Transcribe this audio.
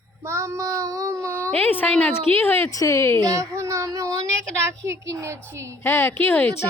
মামা, ও মা। এই সাইনাজ, কি হয়েছে? দেখো না, আমি অনেক রাখি কিনেছি। হ্যাঁ, কি হয়েছে?